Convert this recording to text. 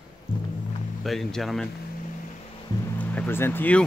Ladies and gentlemen, I present to you